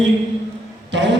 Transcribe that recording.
Town.